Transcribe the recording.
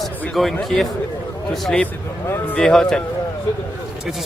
We go in Kiev to sleep in the hotel. It is.